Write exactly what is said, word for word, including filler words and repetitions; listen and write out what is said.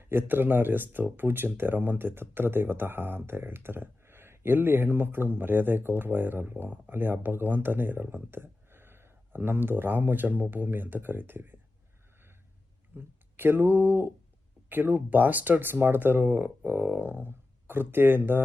ಯತ್ರ ನಾರ್ಯಸ್ತು ಪೂಜ್ಯಂತೆ ರಮಂತೆ ತತ್ರ ದೇವತಃ ಅಂತ ಹೇಳ್ತಾರೆ. ಎಲ್ಲಿ ಹೆಣ್ಮಕ್ಳು ಮರ್ಯಾದೆ ಗೌರವ ಇರಲ್ವೋ ಅಲ್ಲಿ ಆ ಭಗವಂತನೇ ಇರಲ್ವಂತೆ. ನಮ್ಮದು ರಾಮ ಜನ್ಮಭೂಮಿ ಅಂತ ಕರಿತೀವಿ. ಕೆಲವು ಕೆಲವು ಬಾಸ್ಟರ್ಡ್ಸ್ ಮಾಡ್ತಾ ಇರೋ ಕೃತ್ಯದಿಂದ.